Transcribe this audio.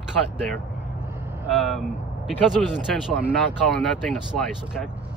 Cut there. Because it was intentional, I'm not calling that thing a slice, okay?